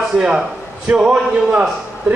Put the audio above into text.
Сьогодні у нас.